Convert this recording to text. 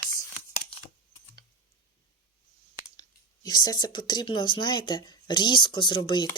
І все це потрібно, знаєте, різко зробити.